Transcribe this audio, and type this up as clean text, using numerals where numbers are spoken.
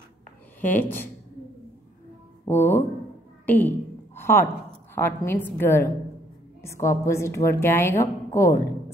HOT, hot. Hot means गर्म। इसको opposite word क्या आएगा? कोल्ड।